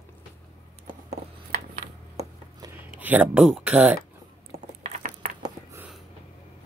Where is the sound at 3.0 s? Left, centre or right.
Centre.